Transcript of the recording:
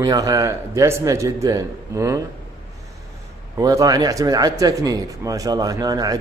وياها دسمة جدا، مو؟ هو طبعا يعتمد على التكنيك. ما شاء الله هنا.